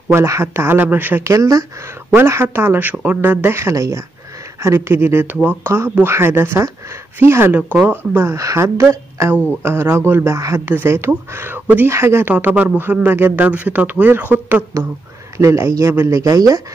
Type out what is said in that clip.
ولا حتى على مشاكلنا ولا حتى على شؤوننا الداخلية. هنبتدي نتوقع محادثة فيها لقاء مع حد أو رجل بحد ذاته، ودي حاجة تعتبر مهمة جدا في تطوير خطتنا للأيام اللي جاية.